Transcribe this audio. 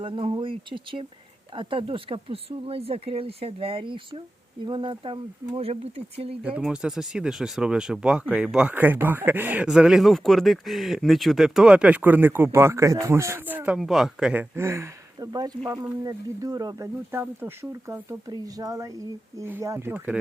Ногою чи чим, а та доска посунулась, закрилися двері і все. І вона там може бути цілий день. Я думав, це сусіди щось роблять, що бахкає, бахкає, бахкає. Заглянув в курник, не чути, то опять в курнику бахкає. Думаю, що це там бахкає. То бач, мама мене біду робить. Ну там то шурка, то приїжджала і я трохи. Відкрила.